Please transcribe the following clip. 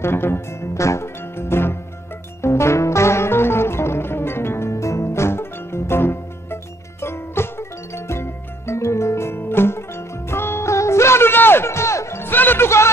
Siradu.